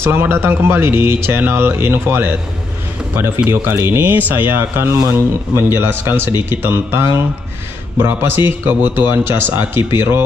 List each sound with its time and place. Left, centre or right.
0.0 s speech: right
3.4 s speech: right